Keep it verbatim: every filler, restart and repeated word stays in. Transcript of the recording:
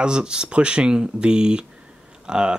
As it's pushing the uh,